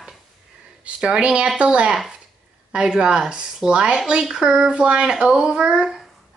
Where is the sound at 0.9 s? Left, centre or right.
Centre.